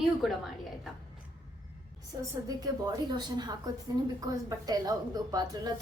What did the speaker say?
ನೀವು ಕೂಡ ಮಾಡಿ, ಆಯಿತಾ? ಸೊ ಸದ್ಯಕ್ಕೆ ಬಾಡಿ ಲೋಷನ್ ಹಾಕೋತಿದ್ದೀನಿ, because ಬಟ್ಟೆ ಎಲ್ಲ ಒಗೆದು ಪಾತ್ರೆ ಎಲ್ಲ.